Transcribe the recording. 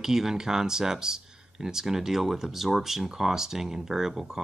Break-even concepts, and it's going to deal with absorption costing and variable cost.